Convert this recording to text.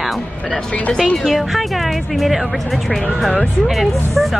Pedestrian. Thank you. Hi guys, we made it over to the Trading Post and it's so